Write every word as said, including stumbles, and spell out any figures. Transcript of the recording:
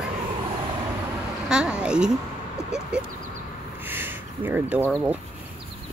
Hi. You're adorable.